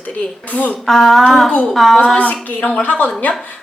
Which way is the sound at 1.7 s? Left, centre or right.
Centre.